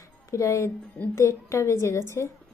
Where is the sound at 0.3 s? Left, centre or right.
Left.